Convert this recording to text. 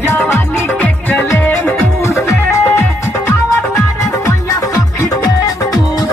जवानी के कलेम्पू से। अवतारे सैया सखी टेम्पू।